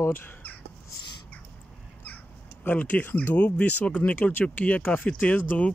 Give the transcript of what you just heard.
और हल्की धूप भी इस वक्त निकल चुकी है, काफ़ी तेज़ धूप।